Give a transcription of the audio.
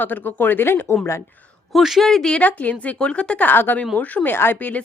সতর্ক করে দিলেন উমরান। হুঁশিয়ারি দিয়ে রাখলেন যে কলকাতাকে আগামী মরশুমে আইপিএল।